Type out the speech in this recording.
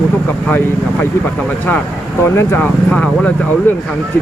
อุทกภัยภัยพิบัติธรรมชาติ ตอนนั้นจะถ้าหากว่าเราจะเอาเรื่องทางจิต